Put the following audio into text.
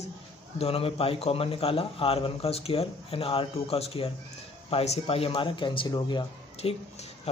दोनों में pi common निकाला, R1 का square and R2 का स्क्वायर, पाई से पाई हमारा कैंसिल हो गया, ठीक।